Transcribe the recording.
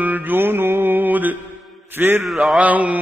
الجنود. فرعون.